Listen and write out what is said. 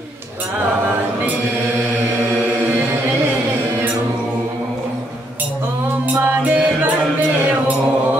Padme Hum. Om Mani Padme Hum.